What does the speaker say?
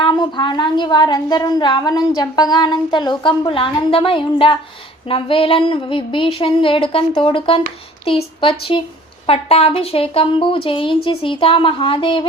బాణాంగి వారందరున్ రావణున్ జంపగానంత లోకంబులానందమయుండా నవ్వేలన్ విభీషణ్ వేడుకన్ తోడుకన్ వచ్చి పట్టాభిషేకంబు చేయించి సీతామహాదేవి.